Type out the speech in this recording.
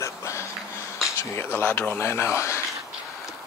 So we get the ladder on there now.